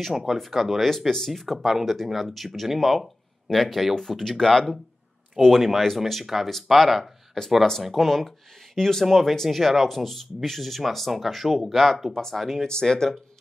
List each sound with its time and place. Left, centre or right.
0.5 s speech: centre
0.8 s speech: centre
1.6 s speech: centre
5.4 s speech: centre
7.0 s speech: centre
7.8 s speech: centre
8.7 s speech: centre
12.1 s speech: centre
12.6 s speech: left